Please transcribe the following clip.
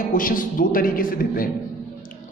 Questions दो तरीके से देते हैं।